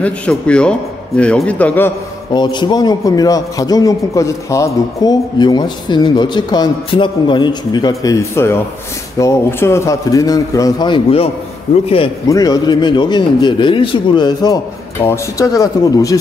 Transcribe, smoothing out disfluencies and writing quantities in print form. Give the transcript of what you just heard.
해주셨고요. 예, 여기다가 주방용품이나 가정용품까지 다 놓고 이용하실 수 있는 널찍한 수납 공간이 준비가 되어 있어요. 옵션을 다 드리는 그런 상황이고요. 이렇게 문을 열어드리면 여기는 이제 레일식으로 해서 식자재 같은 거 놓으실